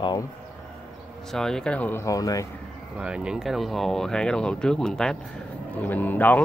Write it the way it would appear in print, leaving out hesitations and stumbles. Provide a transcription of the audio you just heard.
Ổn. So với cái đồng hồ này và những cái đồng hồ, hai cái đồng hồ trước mình test thì mình đoán.